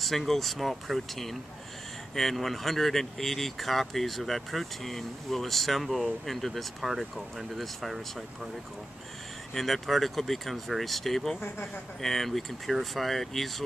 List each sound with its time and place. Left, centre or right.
0.0 s speech: centre
9.5 s speech: centre
11.4 s speech: left
12.0 s speech: centre